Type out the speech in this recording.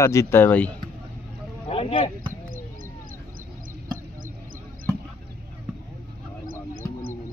जीतता है भाई।